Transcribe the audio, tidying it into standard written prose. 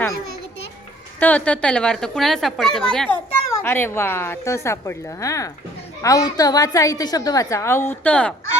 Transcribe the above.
त त तलवार. तर कुणाला सापडतं बघूया. अरे वा, त सापडलं. हा, औत वाचा. इथं शब्द वाचा. औत.